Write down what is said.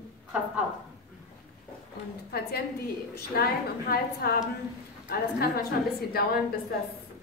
Cough out. Und Patienten, die Schleim im Hals haben, das kann manchmal ein bisschen dauern, bis das